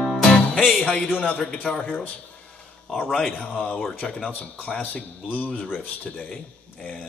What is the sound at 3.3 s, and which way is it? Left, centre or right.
Speech, left.